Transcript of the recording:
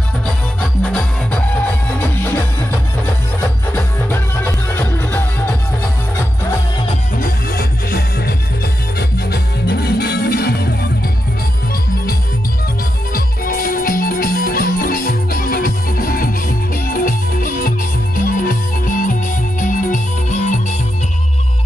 (no speech)